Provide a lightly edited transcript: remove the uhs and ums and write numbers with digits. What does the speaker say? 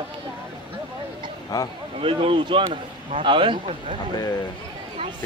હા, હવે થોડું ઊંચું ને આવે આપણે.